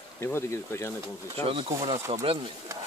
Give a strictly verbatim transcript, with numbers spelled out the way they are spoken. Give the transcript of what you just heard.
Det er for at ikke du skal kjenne konsistens. Skjønner hvorfor de skal ha brennevin.